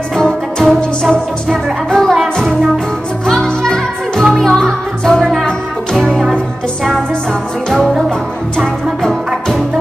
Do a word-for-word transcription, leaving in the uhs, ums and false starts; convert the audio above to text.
Spoke, I told you so, it's never everlasting now. So call the shots and blow me off, it's over now. We'll carry on the sounds of songs we wrote a long time ago are in the